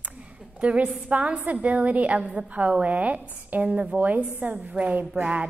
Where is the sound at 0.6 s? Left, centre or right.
Right.